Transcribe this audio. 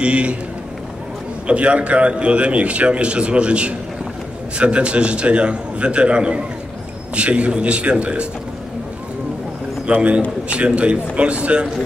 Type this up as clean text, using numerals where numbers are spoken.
I od Jarka i ode mnie chciałem jeszcze złożyć serdeczne życzenia weteranom. Dzisiaj ich również święto jest. Mamy święto i w Polsce.